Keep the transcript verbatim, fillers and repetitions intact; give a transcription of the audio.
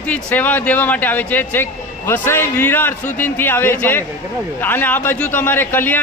સેવા દેવા માટે આવે છે, છેક વસઈ વિરાર સુધીથી આવે છે. અને આ બાજુ તમારે કલ્યાણ.